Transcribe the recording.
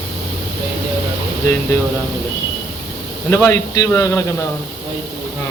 Giant ഗൗരാമില്ലേ? എന്റെ white ഇവിടെ കിടക്കണ്ടാണ്. ആ.